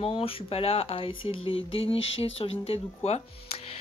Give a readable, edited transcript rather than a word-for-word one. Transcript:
Je suis pas là à essayer de les dénicher sur Vinted ou quoi.